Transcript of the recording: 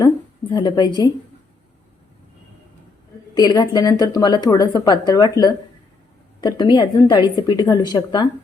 झालं पाहिजे. तेल घातल्यानंतर तुम्हाला थोडंसं पातळ वाटलं तर तुम्ही अजून डाळीचं पीठ घालू शकता.